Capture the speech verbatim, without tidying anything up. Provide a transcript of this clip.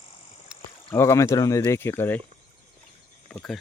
हो का मित्रांनो, एक एकर आहे. पकड.